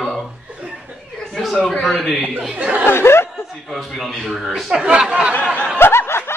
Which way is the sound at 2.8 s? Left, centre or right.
Left.